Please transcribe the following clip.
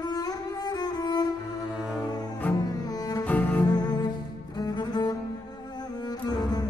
(no speech)